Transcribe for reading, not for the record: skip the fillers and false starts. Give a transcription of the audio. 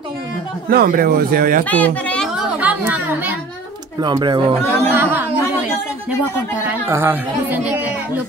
No, hombre, vos, ya estuvo. Pero ya estuvo, vamos a comer. No, hombre, vos. Ajá, mire, le voy a contar algo. Ajá. Dicen de que lo